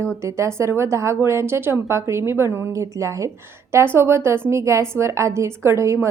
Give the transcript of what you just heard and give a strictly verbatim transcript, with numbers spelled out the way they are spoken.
होते त्या सर्व दहा गोळ्यांच्या चंपाकळी मी बनवून घेतल्या आहेत. त्यासोबतच मी गॅसवर आधीच कढईमध्ये.